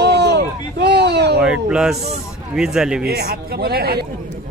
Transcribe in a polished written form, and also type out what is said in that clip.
White plus 20 झाले, 20.